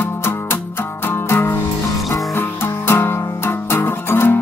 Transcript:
(no speech)